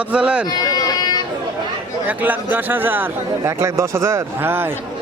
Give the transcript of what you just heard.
কত চালেন? 1,10,000। 1,10,000। হ্যাঁ।